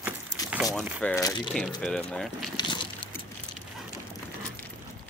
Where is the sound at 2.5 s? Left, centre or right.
Centre.